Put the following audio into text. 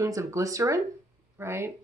Of glycerin, right?